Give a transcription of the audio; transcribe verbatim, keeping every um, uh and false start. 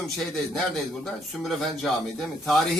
Şeydeyiz. Neredeyiz burada? Sümbül Efendi Camii değil mi? Tarihi.